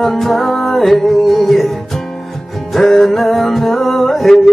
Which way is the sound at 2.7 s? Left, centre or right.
Centre.